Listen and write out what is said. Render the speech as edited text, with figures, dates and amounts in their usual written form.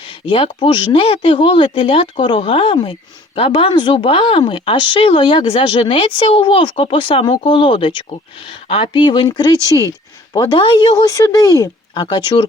Як пужне те голе телятко рогами, кабан зубами, а шило як заженеться у вовка по саму колодочку. А півень кричить: "Подай його сюди". А качур.